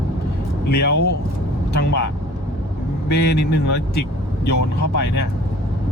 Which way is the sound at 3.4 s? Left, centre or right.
Left.